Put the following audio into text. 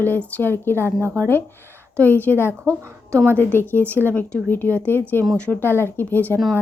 চলে এসেছি আর কি রান্নাঘরে। তো এই যে দেখো, তোমাদের দেখিয়েছিলাম একটু ভিডিওতে যে মুসুর ডাল আর কি ভেজানো।